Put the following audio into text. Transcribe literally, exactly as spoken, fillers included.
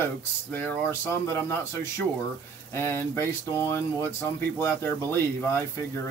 Jokes. There are some that I'm not so sure, and based on what some people out there believe, I figure